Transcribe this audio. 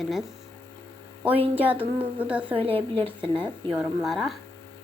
Oyuncu adınızı da söyleyebilirsiniz yorumlara.